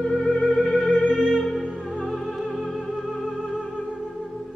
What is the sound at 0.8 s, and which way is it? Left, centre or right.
Music, left.